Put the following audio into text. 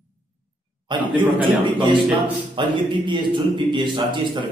होइन, यो पिपिएस जुन पिपिएस राज्य स्तर।